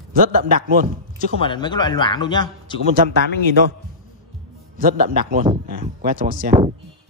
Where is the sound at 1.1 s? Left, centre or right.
Centre.